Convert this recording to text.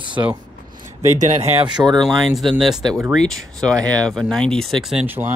So they didn't have shorter lines than this that would reach. So I have a 96-inch line.